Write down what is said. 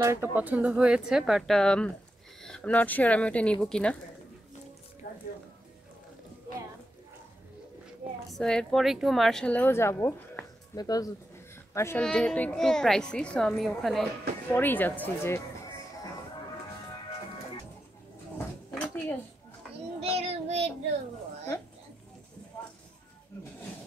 একটা পছন্দ হয়েছে, but I'm not sure আমি ওটা নিব কিনা। সো এরপরে একটু মার্শালেও যাব, because martial যেহেতু একটু প্রাইসি, সো আমি ওখানে পরেই যাচ্ছি যে। ঠিক আছে। হ্যাঁ।